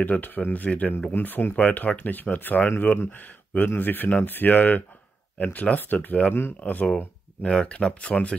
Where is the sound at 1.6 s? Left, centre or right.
Left.